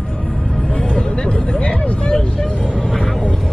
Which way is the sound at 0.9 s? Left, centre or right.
Left.